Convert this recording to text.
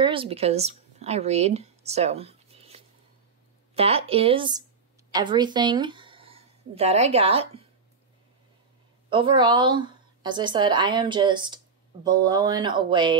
Because I read. So that is everything that I got. Overall, as I said, I am just blown away.